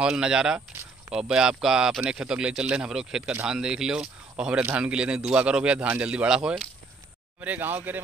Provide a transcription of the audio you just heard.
माहौल नज़ारा। और भाई आपका अपने खेतों के लिए चल रहे हैं, हमारे खेत का धान देख लो और हमारे धान के लिए दुआ करो भैया धान जल्दी बड़ा होए। हमारे गांव के।